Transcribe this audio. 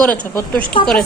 করেছো প্রত্যুষ, কি করেছো?